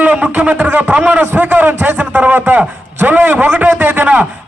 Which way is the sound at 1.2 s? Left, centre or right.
Right.